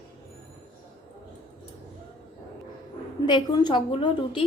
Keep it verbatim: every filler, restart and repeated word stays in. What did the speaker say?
দেখুন সবগুলো রুটি।